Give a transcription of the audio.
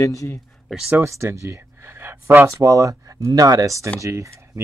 Stingy. They're so stingy. Frostwalla, not as stingy.